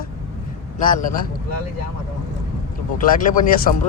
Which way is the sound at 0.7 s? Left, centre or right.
Left.